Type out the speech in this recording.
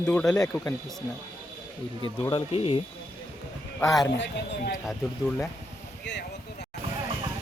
దూడలే ఎక్కువ కనిపిస్తున్నాయి వీళ్ళకి. దూడలకి వారిని అదుడు దూడలే.